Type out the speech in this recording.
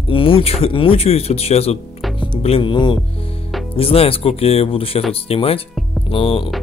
Мучаюсь вот сейчас вот, блин, ну, не знаю, сколько я ее буду сейчас вот снимать, но.